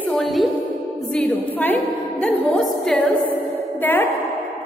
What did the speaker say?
Only 0. Fine. Then host tells that